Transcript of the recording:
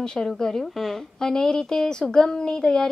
શરૂ કર્યું અને એ રીતે સુગમની તૈયારી.